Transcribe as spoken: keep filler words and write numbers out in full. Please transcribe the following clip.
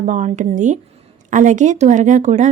బాగుంటుంది. అలాగే త్వరగా కూడా.